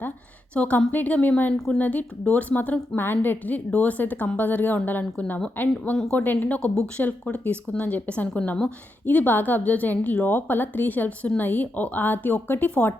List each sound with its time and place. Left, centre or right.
0.5 s speech: left
1.5 s a woman's voice: centre
1.8 s a woman's voice: left
6.6 s speech: centre
7.3 s speech: left